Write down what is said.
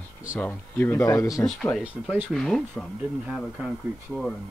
So even though In fact, it isn't. This place, the place we moved from, didn't have a concrete floor.